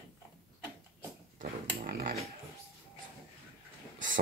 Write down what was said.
Terminal.